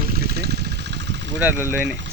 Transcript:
উঠতেছি গুড়া লইনে।